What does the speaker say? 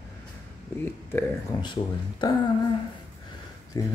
¿Viste? Con su ventana. Tiene